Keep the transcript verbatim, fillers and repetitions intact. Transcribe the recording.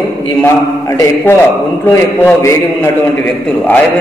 ఈ మా అంటే ఎక్కువ ఒంట్లో ఎక్కువ వేడి ఉన్నటువంటి వ్యక్తులు ఆయుర్వేద.